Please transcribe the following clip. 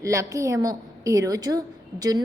Lucky ఏమో ఈరోజు జున్ను.